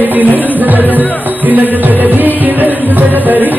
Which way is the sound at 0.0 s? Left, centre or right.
Right.